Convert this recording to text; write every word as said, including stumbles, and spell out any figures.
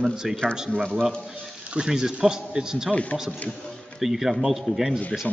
So your characters can level up, which means it's, poss- it's entirely possible that you could have multiple games of this on.